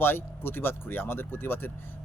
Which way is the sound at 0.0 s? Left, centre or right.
Left.